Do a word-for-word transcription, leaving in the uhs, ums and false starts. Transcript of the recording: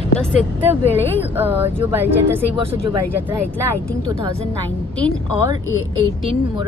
ତ ସେତେବେଳେ ଯେଉଁ ବାଲିଯାତ୍ରା ସେଇ ବର୍ଷ ଯେଉଁ ବାଲିଯାତ୍ରା ହେଇଥିଲା I think two thousand nineteen or eighteen ମୋର।